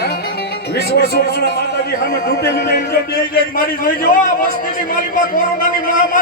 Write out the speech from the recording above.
વિશ્વાસુ માણા માતાજી સામે તૂટેલી લઈને જો બેહી જાય, મારી જોઈ જો આ વસ્તીની માલિકા કોરોનાની મહામારી.